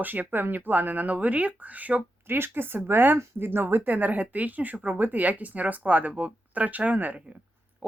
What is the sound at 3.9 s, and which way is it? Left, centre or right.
Speech, right.